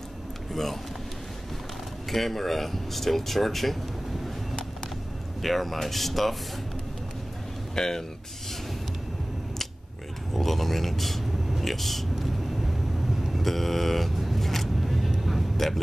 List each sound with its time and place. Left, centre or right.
0.5 s a sound: centre
2.0 s speech: centre
5.4 s speech: centre
7.7 s speech: centre
10.3 s speech: centre
12.2 s vehicle: centre